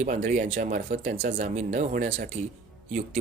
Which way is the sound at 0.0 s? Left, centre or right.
Right.